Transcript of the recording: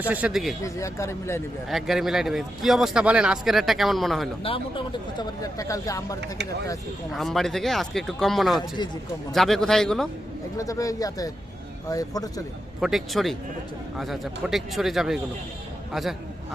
শেষের দিকে। জি, এক গাড়ি মিলাই নেবে। এক গাড়ি মিলাই নেবে। কি অবস্থা বলেন, আজকের রেটটা কেমন মনে হলো? না, মোটামুটি খোঁচাবাড়ির একটা কালকে আমবাড়ি থেকে একটা আজকে কম আছে। আমবাড়ি থেকে আজকে একটু কম মনে হচ্ছে। জি, কম মনে। যাবে কোথায় এগুলো? এগুলো যাবে ইয়াতে, ওই ফটোচরি। ফটিকছড়ি। ফটোচরি। আচ্ছা, ফটিকছড়ি যাবে এগুলো। আচ্ছা।